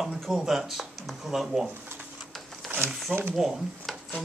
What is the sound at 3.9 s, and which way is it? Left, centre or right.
Music, centre.